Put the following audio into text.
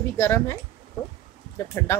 अभी गर्म है तो जब ठंडा।